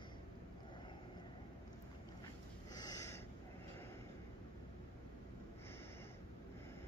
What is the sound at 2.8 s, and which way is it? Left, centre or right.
Snort, centre.